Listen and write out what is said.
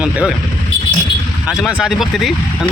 म्हणते बघा. अशी माणसं आधी बघते ती आणि.